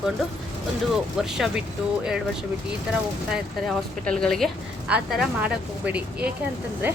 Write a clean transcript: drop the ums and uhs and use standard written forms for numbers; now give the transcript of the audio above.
ಒಂದು ವರ್ಷ ಬಿಟ್ಟು, 2 ವರ್ಷ ಬಿಟ್ಟು ಈ ಥರ ಹೋಗ್ತಾ ಇರ್ತಾರೆ ಹಾಸ್ಪಿಟಲ್ಗಳಿಗೆ. ಆ ಥರ ಮಾಡೋಕ್ಕೆ ಹೋಗಬೇಡಿ. ಏಕೆ ಅಂತಂದರೆ.